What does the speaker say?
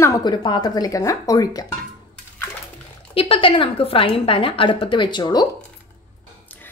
നമുക്കൊരു പാത്രത്തിലേക്ക് അങ്ങ് ഒഴിക്കാം. ഇപ്പം തന്നെ നമുക്ക് ഫ്രൈയിങ് പാന് അടുപ്പത്ത് വെച്ചോളൂ.